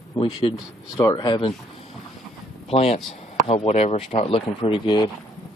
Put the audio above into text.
We should start having plants or whatever start looking pretty good.